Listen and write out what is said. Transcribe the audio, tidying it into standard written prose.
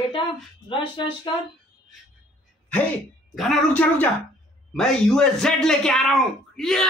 बेटा rush rush कर। हे गाना रुक जा रुक जा, मैं USZ लेके आ रहा हूँ।